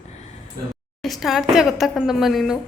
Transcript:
ಎಷ್ಟು ಆಡ್ತೀಯ ಗೊತ್ತಾ ಕಂದಮ್ಮ ನೀನು?